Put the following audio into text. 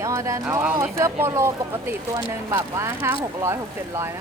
ออดาโนเสื้อโปโลปกติตัวหนึ่งแบบว่า500-600 600-700นะ